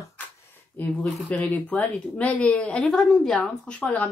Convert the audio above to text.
Et vous récupérez les poils et tout. Mais elle est vraiment bien, hein. Franchement, elle ramasse.